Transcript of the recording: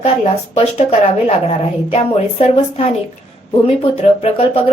सरकारला स्पष्ट करावे लागणार आहे. त्यामुळे सर्व स्थानिक भूमिपुत्र प्रकल्पग्रस्त.